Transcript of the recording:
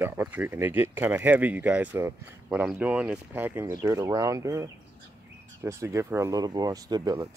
Dollar Tree, and they get kind of heavy, you guys. So what I'm doing is packing the dirt around her just to give her a little more stability.